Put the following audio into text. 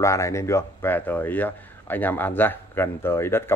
Loa này lên đường về tới anh em An Giang, gần tới đất.